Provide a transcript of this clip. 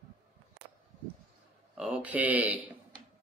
ဢူဝ်ႇၶေႇ။